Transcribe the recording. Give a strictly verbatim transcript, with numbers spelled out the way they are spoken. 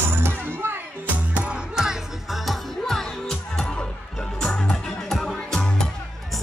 Wine, wine, wine.